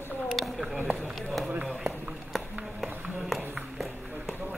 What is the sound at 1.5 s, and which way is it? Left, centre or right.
Speech, right.